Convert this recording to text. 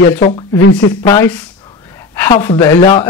ديالته فينسيت برايس حافظ على.